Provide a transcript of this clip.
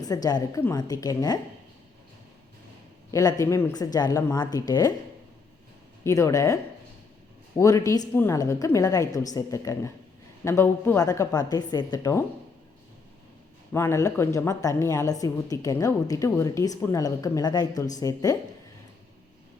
Mixer ஜாருக்கு மாற்றிக்கங்க. எல்லாத்தையுமே mixer ஜாரில் மாற்றிட்டு இதோட 1 டீஸ்பூன் அளவுக்கு மிளகாய்த்தூள் சேர்த்துக்கங்க. நம்ம உப்பு வதக்க பார்த்தே சேர்த்துட்டோம். வானலில் கொஞ்சமாக தண்ணி அலசி ஊற்றிக்கங்க. ஊற்றிட்டு 1 டீஸ்பூன் அளவுக்கு மிளகாய்த்தூள் சேர்த்து.